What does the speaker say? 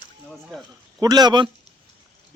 नमस्कार. कुठले आपण?